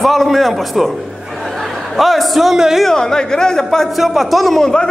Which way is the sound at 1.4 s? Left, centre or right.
Centre.